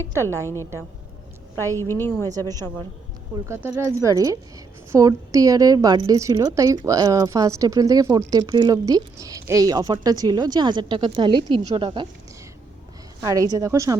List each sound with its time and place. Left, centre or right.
0.0 s a woman's voice: centre
0.3 s a woman's voice: centre
3.3 s a woman's voice: centre
13.2 s a woman's voice: centre